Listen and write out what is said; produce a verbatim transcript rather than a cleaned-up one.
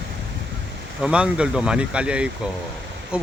어망들도 많이 깔려 있고.